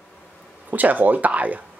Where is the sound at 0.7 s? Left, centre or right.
Right.